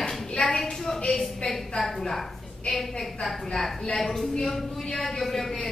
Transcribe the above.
La has hecho espectacular, espectacular. La evolución tuya, yo creo que